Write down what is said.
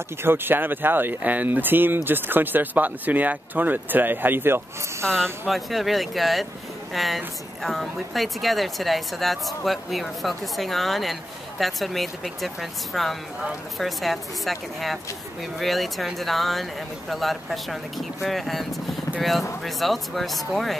Hockey coach Shanna Vitale, and the team just clinched their spot in the SUNYACs tournament today. How do you feel? Well, I feel really good, and we played together today, so that's what we were focusing on, and that's what made the big difference from the first half to the second half. We really turned it on, and we put a lot of pressure on the keeper, and the real results were scoring.